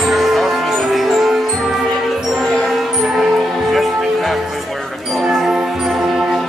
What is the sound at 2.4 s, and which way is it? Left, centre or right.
Music, centre.